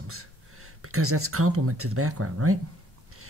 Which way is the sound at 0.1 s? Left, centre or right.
Right.